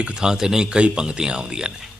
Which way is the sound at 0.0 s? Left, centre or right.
Centre.